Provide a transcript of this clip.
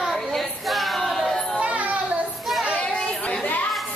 Let's go. Let's go. Let's go.